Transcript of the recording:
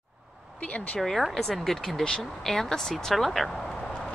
The interior is in good condition and the seats are leather.